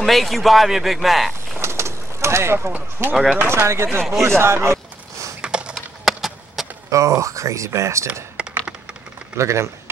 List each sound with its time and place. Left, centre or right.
0.0 s speech: centre
1.6 s bird: right
2.7 s speech: right
3.3 s speech: right
4.0 s speech: centre
5.4 s a sound: centre
5.8 s a sound: centre
6.9 s speech: right
8.4 s computer keyboard: centre
9.4 s speech: right